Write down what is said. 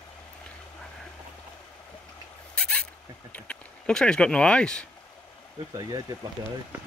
Looks like he's got no eyes. Looks like, yeah, jet black eyes.